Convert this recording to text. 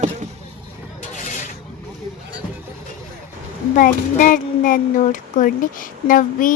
ಬಂದರ್ನ ನೋಡ್ಕೊಂಡು ನಾವು.